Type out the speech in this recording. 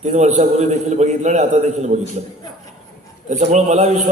3 वर्षापूर्वी देखील बघितलं आणि आता देखील बघितलं. त्याच्यामुळे मला विश्वास.